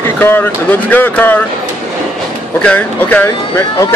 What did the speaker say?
Carter. It looks good, Carter. Okay.